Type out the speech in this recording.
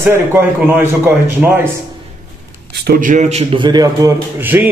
Série Corre com Nós, o Corre de Nós. Estou diante do vereador Jim.